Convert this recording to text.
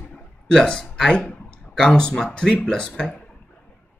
Plus I કૌંસમાં 3 plus 5.